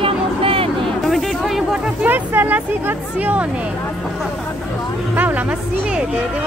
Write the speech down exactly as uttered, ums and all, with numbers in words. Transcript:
Bene. Questa è la situazione. Paola, ma si vede? Devo